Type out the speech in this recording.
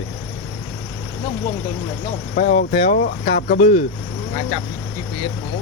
น้ำวงตัวนู้นเลยเนาะ ไปออกแถวกาบกระบือ มาจับ GPS โอ้